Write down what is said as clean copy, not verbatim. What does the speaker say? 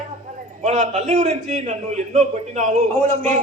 మన తల్లి గురించి నన్ను ఎన్నో కొట్టినావు. అవునమ్మా.